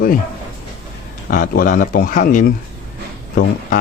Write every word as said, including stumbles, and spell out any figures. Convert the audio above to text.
At wala na pong hangin itong.